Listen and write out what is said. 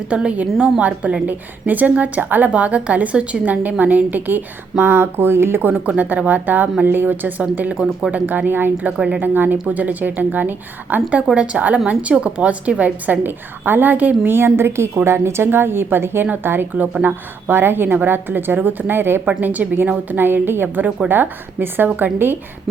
జీవితంలో ఎన్నో మార్పులండి. నిజంగా చాలా బాగా కలిసి వచ్చిందండి మన ఇంటికి. మాకు ఇల్లు కొనుక్కున్న తర్వాత మళ్ళీ వచ్చే సొంత ఇల్లు కొనుక్కోవడం కానీ, ఆ ఇంట్లోకి వెళ్ళడం కానీ, పూజలు చేయటం కానీ అంతా కూడా చాలా మంచి ఒక పాజిటివ్ వైబ్స్ అండి. అలాగే మీ అందరికీ కూడా నిజంగా ఈ 15వ తారీఖు లోపున వారాహి నవరాత్రులు జరుగుతున్నాయి. రేపటి నుంచి బిగిన్ అవుతున్నాయండి. ఎవ్వరూ కూడా మిస్ అవ్వకండి.